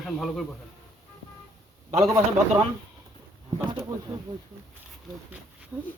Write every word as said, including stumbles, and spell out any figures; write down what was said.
ভালো করে বসেন। ভালো করে বসেন, ভদ্র হন।